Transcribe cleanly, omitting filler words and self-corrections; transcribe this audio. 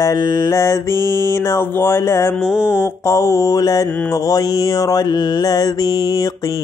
الذين ظلموا قولا غير الذي.